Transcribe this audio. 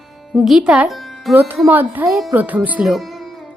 গীতার প্রথম অধ্যায়ের প্রথম শ্লোক।